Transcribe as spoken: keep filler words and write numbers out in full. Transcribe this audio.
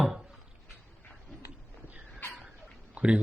그리고.